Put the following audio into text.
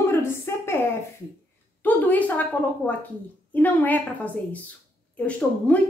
Número de CPF. Tudo isso ela colocou aqui. E não é para fazer isso. Eu estou muito